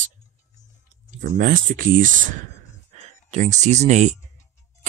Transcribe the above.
For Master Keys, during Season 8,